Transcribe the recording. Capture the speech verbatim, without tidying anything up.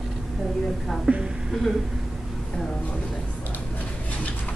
Oh, you have copy? Mm-hmm. Oh, I'm on the next slide.